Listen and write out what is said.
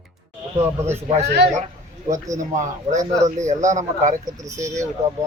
ಹುಟ್ಟುಹಬ್ಬದ ಶುಭಾಶಯಗಳು. ಇವತ್ತು ನಮ್ಮ ಹೊಳೆನೂರಲ್ಲಿ ಎಲ್ಲ ನಮ್ಮ ಕಾರ್ಯಕರ್ತರು ಸೇರಿ ಹುಟ್ಟುಹಬ್ಬ.